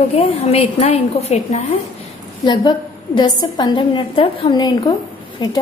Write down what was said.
हो गया, हमें इतना इनको फेंटना है। लगभग 10 से 15 मिनट तक हमने इनको फेंटा।